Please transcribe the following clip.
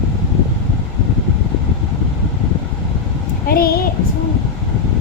अरे सुन।